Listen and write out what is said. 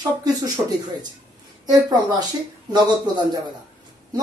সবকিছু সঠিক হয়েছে। এরপর আমরা আসি নগদ প্রদান জাবেদা।